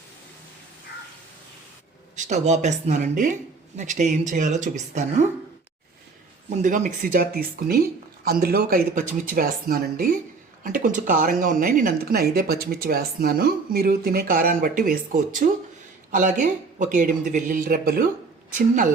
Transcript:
Stove ఆపేస్తున్నానండి. Next ఏం చేయాలో చూపిస్తాను. ముందుగా మిక్సీ జార్ తీసుకుని అందులో ఒక 5 పచ్చిమిర్చి వేస్తున్నానండి. అంటే కొంచెం కారంగా ఉన్నాయి, నేను అందుకని 5 పచ్చిమిర్చి వేస్తున్నాను. మీరు తినే కారాన్ని బట్టి వేసుకోవచ్చు. అలాగే ఒక 7-8 వెల్లుల్లి రెబ్బలు, చిన్న అల్లం.